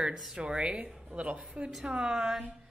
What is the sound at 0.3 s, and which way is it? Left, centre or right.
Speech, right.